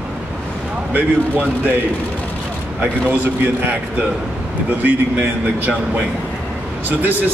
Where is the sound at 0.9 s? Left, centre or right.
Right.